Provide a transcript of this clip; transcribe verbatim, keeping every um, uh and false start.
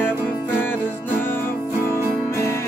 Ever felt his love for me.